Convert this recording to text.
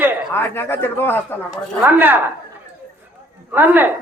ఆడినాక తిరగో వస్తాను. నన్నే నన్నే.